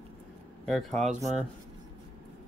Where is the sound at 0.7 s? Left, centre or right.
Centre.